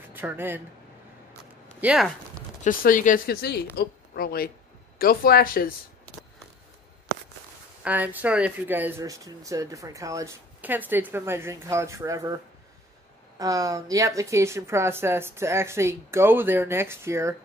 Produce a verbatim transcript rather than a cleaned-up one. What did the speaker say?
To turn in. Yeah, just so you guys can see. Oh, wrong way. Go Flashes. I'm sorry if you guys are students at a different college. Kent State's been my dream college forever. Um, the application process to actually go there next year.